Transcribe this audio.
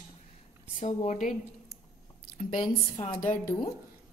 So what did Ben's father do?